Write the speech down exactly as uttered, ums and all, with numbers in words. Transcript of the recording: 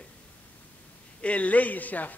Ελέησε.